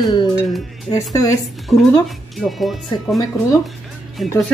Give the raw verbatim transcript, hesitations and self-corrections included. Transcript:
Esto es crudo, lo se come crudo. Entonces.